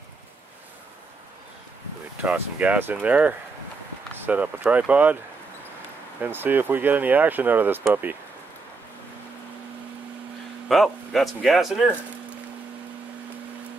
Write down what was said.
We toss some gas in there, set up a tripod, and see if we get any action out of this puppy. Well, got some gas in here.